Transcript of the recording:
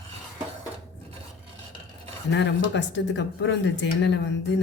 ஏன்னா ரொம்ப கஷ்டத்துக்கு அப்புறம் இந்த சேனலை வந்து.